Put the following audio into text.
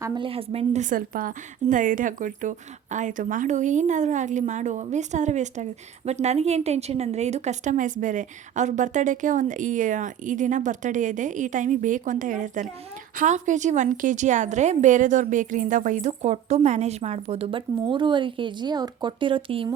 ಆಮೇಲೆ ಹಸ್ಬೆಂಡ್ ಸ್ವಲ್ಪ ಧೈರ್ಯ ಕೊಟ್ಟು, ಆಯಿತು ಮಾಡು, ಏನಾದರೂ ಆಗಲಿ ಮಾಡು, ವೇಸ್ಟ್ ಆದರೆ ವೇಸ್ಟ್ ಆಗುತ್ತೆ. ಬಟ್ ನನಗೇನು ಟೆನ್ಷನ್ ಅಂದರೆ, ಇದು ಕಸ್ಟಮೈಸ್ ಬೇರೆ. ಅವ್ರ ಬರ್ತಡೇಗೆ ಒಂದು ಈ ಈ ದಿನ ಬರ್ತಡೇ ಇದೆ, ಈ ಟೈಮಿಗೆ ಬೇಕು ಅಂತ ಹೇಳಿರ್ತಾರೆ. Half KG, 1 KG ಆದರೆ ಬೇರೆದವ್ರ ಬೇಕ್ರಿಯಿಂದ ಒಯ್ದು ಕೊಟ್ಟು ಮ್ಯಾನೇಜ್ ಮಾಡ್ಬೋದು. ಬಟ್ 3.5 ಕೆಜಿ ಅವ್ರು ಕೊಟ್ಟಿರೋ ಥೀಮು.